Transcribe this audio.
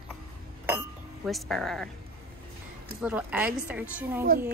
Whisperer. These little eggs are $2.98.